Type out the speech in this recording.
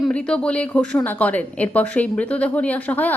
মৃত বলে ঘোষণা করেন। এরপর সেই মৃতদেহ নিয়ে আসা হয়।